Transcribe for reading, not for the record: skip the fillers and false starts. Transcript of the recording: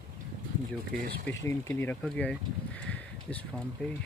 जो कि स्पेशली इनके लिए रखा गया है इस फार्म पे।